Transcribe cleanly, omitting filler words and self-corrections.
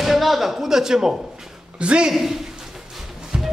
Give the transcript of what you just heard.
Nada, kuda ćemo? Zid!